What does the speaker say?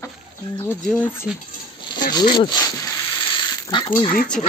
Вот делайте вывод, какой ветер.